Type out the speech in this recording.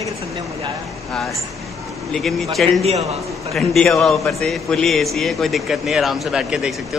लेकिन सुनने में मजा आया। हाँ, लेकिन ठंडी हवा ऊपर से, फुली एसी है, कोई दिक्कत नहीं है, आराम से बैठ के देख सकते हो।